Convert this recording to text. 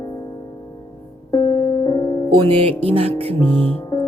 오늘 이만큼이.